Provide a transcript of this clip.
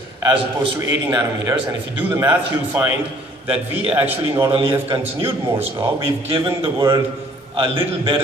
as opposed to 80 nanometers. And if you do the math, you'll find that we actually not only have continued Moore's law, we've given the world a little better